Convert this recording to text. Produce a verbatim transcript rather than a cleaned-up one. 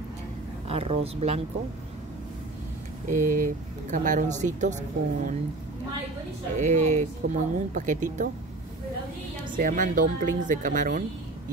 Arroz blanco, eh, camaroncitos con eh, como en un paquetito. Se llaman dumplings de camarón.